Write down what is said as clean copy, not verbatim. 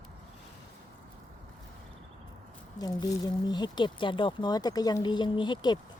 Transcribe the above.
ยังดียังมีให้เก็บจ้ะดอกน้อยแต่ก็ยังดียังมีให้เก็บ